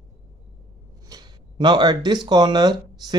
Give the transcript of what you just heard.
Now at this corner,